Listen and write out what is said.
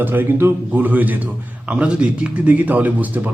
যাত্রায় কিন্তু গোল হয়ে যেত। আমরা যদি কিকটি দেখি তাহলে বুঝতে পারবো।